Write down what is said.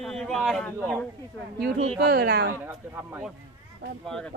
ยูทูบเบอร์เรา นะครับจะทำใหม่